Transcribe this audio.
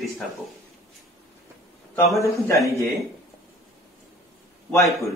স্থিতিস্থাপক। তো আমরা যখন জানি যে y equal